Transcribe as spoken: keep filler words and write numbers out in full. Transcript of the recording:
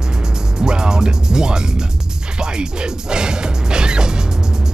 Round one. Fight.